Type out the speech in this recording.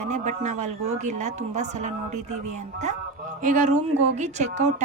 But ನಾವು ಅಲ್ಲಿಗೆ ಹೋಗಿಲ್ಲ, ತುಂಬ ಸಲ ನೋಡಿದ್ದೀವಿ ಅಂತ. ಈಗ ರೂಮ್ಗೆ ಹೋಗಿ ಚೆಕ್ಔಟ್.